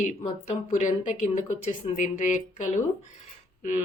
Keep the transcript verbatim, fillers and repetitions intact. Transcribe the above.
మొత్తం పురంతా కిందకు వచ్చేసింది దీని రెక్కలు.